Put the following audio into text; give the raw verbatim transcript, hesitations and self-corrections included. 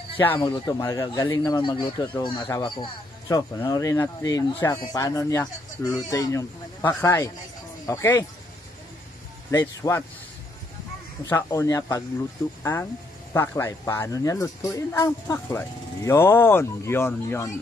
Siya ang magluto. Magaling naman magluto itong asawa ko. So, panoorin natin siya kung paano niya lulutuin yung paklay. Okay? Let's watch kung saan niya pagluto ang paklay. Paano niya lutuin ang paklay. Yon, yon, yon.